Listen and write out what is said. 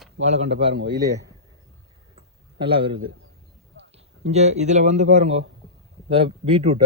வாழைக்கண்டை பாருங்க, இலையே நல்லா வருது. இங்கே இதில் வந்து பாருங்க, இந்த பீட்ரூட்.